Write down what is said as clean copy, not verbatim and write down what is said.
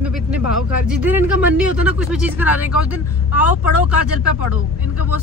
में भी इतने भाव खा, जिस दिन इनका मन नहीं होता ना कुछ भी चीज कराने का, उस दिन आओ पढ़ो काजल पे पढ़ो, इनका वो।